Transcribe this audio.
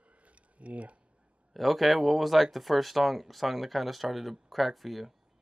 Yeah. Okay, what was like the first song that kind of started to crack for you?